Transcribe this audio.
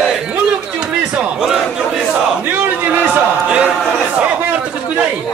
Nguluk Jubilee so. Nguluk Jubilee so. Nyur Jubilee so. Nyur Jubilee so. Obor tukus kujai.